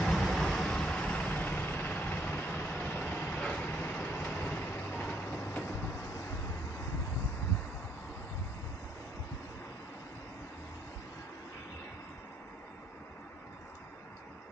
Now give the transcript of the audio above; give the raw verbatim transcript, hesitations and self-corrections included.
(no speech)